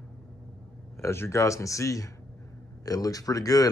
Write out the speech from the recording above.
As you guys can see, it looks pretty good.